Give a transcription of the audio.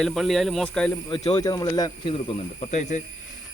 പള്ളിയായാലും മോസ്കായാലും ചോദിച്ചാൽ നമ്മളെല്ലാം ചെയ്തു കൊടുക്കുന്നുണ്ട്. പ്രത്യേകിച്ച്.